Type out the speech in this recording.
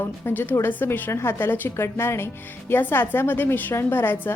म्हणजे थोडंसं मिश्रण हाताला चिकटणार नाही. या साच्यामध्ये मिश्रण भरायचं.